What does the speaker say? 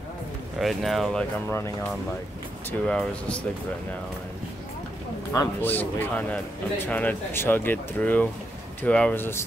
Right now, like, I'm running on like 2 hours of sleep right now, and I'm fully awake. I'm trying to chug it through 2 hours of